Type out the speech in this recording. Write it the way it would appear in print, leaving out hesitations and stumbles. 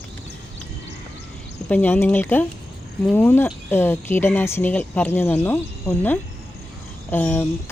ഇപ്പം ഞാൻ നിങ്ങൾക്ക് 3 കീടനാശിനികൾ പറഞ്ഞു തന്നു. ഒന്ന്